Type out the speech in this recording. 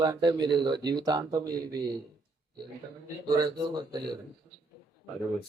అంటే మీరు జీవితాంతం ఇవి ఎంతమంది దూరేదో తెలియదు.